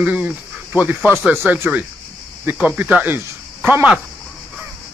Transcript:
21st century, the computer age. Come out.